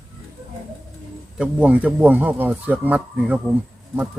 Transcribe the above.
จักบ่วงจักบ่วง เฮาก็เอาเชือกมัดนี่ครับผม มัด